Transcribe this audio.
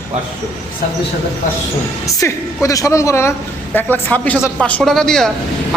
500। 26,500। C, কইতে স্মরণ করে না, 1,26,500 টাকা দিয়া।